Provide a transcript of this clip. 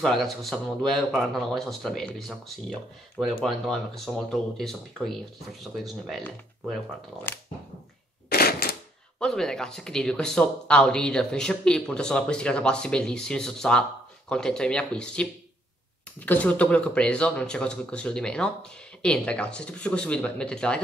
Qua ragazzi costavano 2,49 €, sono strabelli, vi consiglio 2,49 € perché sono molto utili, sono piccolini, faccio un sacco di cose belle, 2,49 €. Molto bene ragazzi, che dirvi, questo audio video finisce qui, appunto sono acquisti cartapasti bellissimi, sono stra contento dei miei acquisti. Vi consiglio tutto quello che ho preso, non c'è cosa che consiglio di meno. E niente ragazzi, se ti piace questo video mettete like.